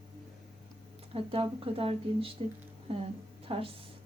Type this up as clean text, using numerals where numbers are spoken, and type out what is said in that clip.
Hatta bu kadar genişlet, ters.